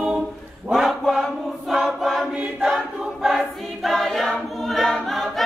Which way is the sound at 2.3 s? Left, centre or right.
Centre.